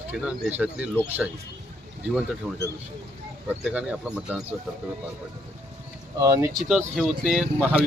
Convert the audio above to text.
दृष्टीनं आणि देशातली लोकशाही जिवंत ठेवण्याच्या दृष्टीने प्रत्येकाने आपलं मतदानाचं कर्तव्य पार पाडलं पाहिजे. निश्चितच हे होते.